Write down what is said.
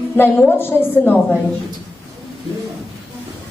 Najmłodszej synowej.